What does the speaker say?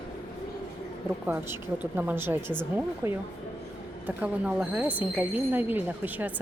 Рукавчики отут на манжеті з гумкою. Така вона легесенька, вільна-вільна, хоча це.